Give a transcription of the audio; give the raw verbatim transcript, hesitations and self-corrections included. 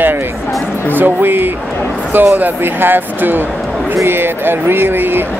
Sharing. So we thought that we have to create a really